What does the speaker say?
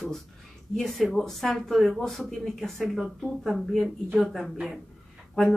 Y ese salto de gozo tienes que hacerlo tú también y yo también. Cuando